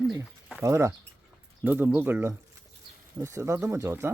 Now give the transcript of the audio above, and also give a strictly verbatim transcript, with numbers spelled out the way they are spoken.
가을아, 너도 먹을러. 쓰다듬어 줬잖아.